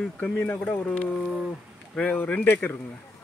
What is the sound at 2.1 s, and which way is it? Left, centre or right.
Speech, left.